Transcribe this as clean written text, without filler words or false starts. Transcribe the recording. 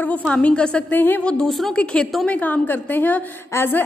वो फार्मिंग कर सकते हैं, वो दूसरों के खेतों में काम करते हैं एज अ।